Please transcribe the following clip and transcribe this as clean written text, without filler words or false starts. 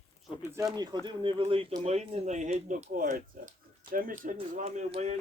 Що підземні ходи вони вели й до Маринина, і геть до Кореця. Це ми сьогодні з вами в.